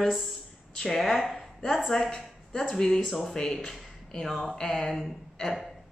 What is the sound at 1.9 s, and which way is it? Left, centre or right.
Speech, centre.